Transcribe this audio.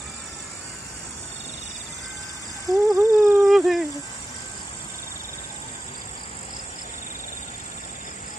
Wuhui.